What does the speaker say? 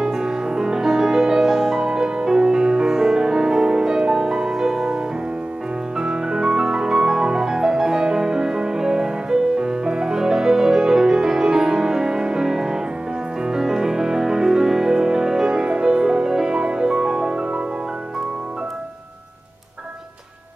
(no speech)